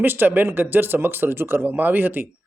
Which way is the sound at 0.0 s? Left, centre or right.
Right.